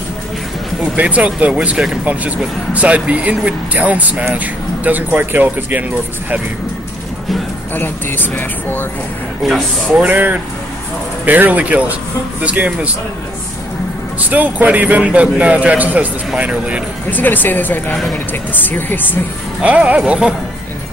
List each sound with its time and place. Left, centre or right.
0.9 s speech: centre
7.7 s speech: left
9.4 s speech: centre
9.8 s speech: centre
14.3 s speech: right
17.1 s speech: left
19.6 s speech: centre